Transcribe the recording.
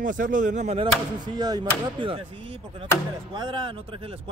Hacerlo de una manera más sencilla y más rápida. Sí, porque no traje la escuadra, no traje la escuadra.